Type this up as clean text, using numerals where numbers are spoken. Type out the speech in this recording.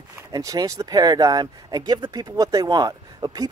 and change the paradigm and give the people what they want.